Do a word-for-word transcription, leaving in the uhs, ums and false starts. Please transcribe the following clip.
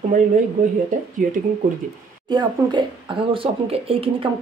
মাৰি লৈ গৈ সিহঁতে জিঅ' টেগিং কৰি দিয়ে। এতিয়া আপোনালোকে আশা কৰিছোঁ আপোনালোকে এইখিনি কাম।